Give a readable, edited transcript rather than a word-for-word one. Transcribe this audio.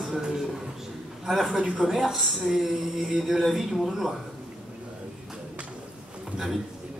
À la fois du commerce et de la vie du monde rural. David.